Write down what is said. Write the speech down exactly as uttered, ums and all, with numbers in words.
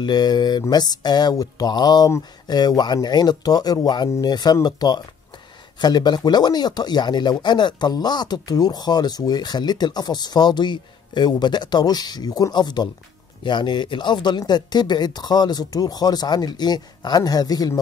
والمسقى والطعام وعن عين الطائر وعن فم الطائر. خلي بالك. ولو أنا يعني لو أنا طلعت الطيور خالص وخليت القفص فاضي وبدات ارش يكون أفضل. يعني الأفضل ان انت تبعد خالص الطيور خالص عن الايه، عن هذه المواد.